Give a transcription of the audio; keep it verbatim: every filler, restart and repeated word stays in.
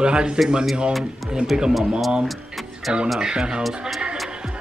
But I had to take my knee home and then pick up my mom from one of our friend's house.